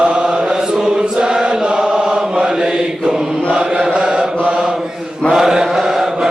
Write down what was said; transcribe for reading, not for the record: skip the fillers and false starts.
ரசூல் சலாம் அலைக்கும் மர்ஹபா மர்ஹபா.